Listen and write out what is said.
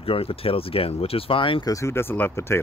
Growing potatoes again, which is fine because who doesn't love potatoes?